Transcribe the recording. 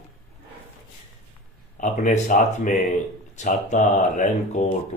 अपने साथ में छाता, रेनकोट।